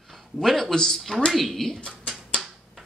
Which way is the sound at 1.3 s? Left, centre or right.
Centre.